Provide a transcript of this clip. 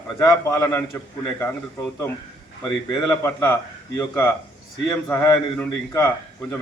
ప్రజాపాలన అని చెప్పుకునే కాంగ్రెస్ ప్రభుత్వం మరి పేదల పట్ల ఈ యొక్క సీఎం సహాయ నిధి నుండి ఇంకా కొంచెం.